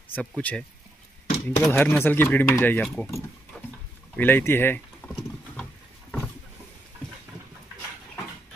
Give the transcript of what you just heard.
सब कुछ है। इनके पास हर नस्ल की ब्रीड मिल जाएगी आपको। विलायती है।